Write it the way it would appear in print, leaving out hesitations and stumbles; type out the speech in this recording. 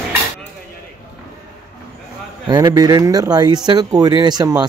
അങ്ങനെ ബിരിയാണിന്റെ റൈസൊക്കെ കോരിയതിനു ശേഷം.